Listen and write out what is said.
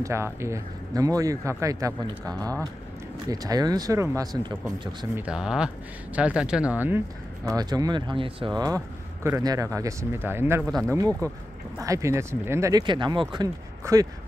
자, 너무 가까이 있다 보니까 자연스러운 맛은 조금 적습니다. 자, 일단 저는 정문을 향해서 걸어 내려가겠습니다. 옛날보다 너무 많이 변했습니다. 옛날 이렇게 나무가.